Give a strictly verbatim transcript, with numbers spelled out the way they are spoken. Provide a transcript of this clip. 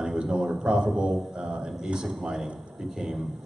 Was no longer profitable, uh, and ASIC mining became